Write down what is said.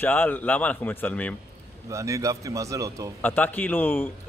שאל למה אנחנו מצלמים. ואני הגבתי מה זה לא טוב. אתה כאילו.